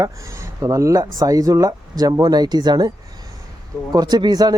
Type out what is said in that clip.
നല്ല സൈസുള്ള ജംബോ നൈറ്റീസാണ്. കുറച്ച് പീസാണ്.